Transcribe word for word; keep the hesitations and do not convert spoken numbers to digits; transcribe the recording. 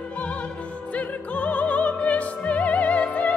Sehr komisch.